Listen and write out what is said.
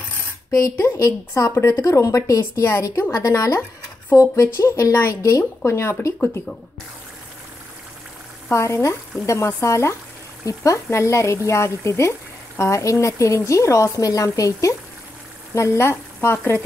போயிட்டு எக் சாப்பிட்றதுக்கு ரொம்ப டேஸ்டியாக இருக்கும். அதனால் ஃபோக் வச்சு எல்லா எக்கையும் கொஞ்சம் அப்படி குத்திக்கோங்க. பாருங்கள், இந்த மசாலா இப்போ நல்லா ரெடி ஆகிட்டுது. எண்ணெய் தெளிஞ்சு ராஸ்மெல்லாம் போயிட்டு நல்லா பார்க்குறதுக்கு.